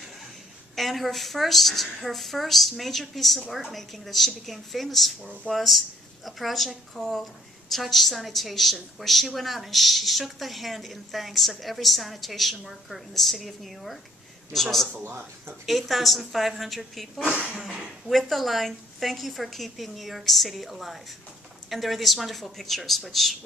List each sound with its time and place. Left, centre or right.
0.7 s a woman's voice: centre
15.0 s speech: right
15.6 s a woman's voice: centre
17.2 s speech: right
18.0 s a woman's voice: centre